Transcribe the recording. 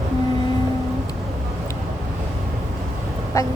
Pag